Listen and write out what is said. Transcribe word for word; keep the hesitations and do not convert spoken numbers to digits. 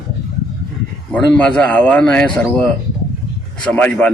म्हणून माझं आवाहन आहे सर्व समाज बांधव.